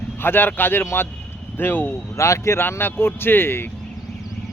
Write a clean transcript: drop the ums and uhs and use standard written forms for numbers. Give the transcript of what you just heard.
হাজার কাজের মধ্যেও রাখে রান্না করছে।